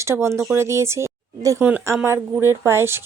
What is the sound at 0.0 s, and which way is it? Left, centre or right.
Speech, right.